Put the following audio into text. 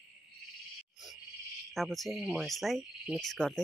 अब चाहिँ म यसलाई मिक्स गर्दै।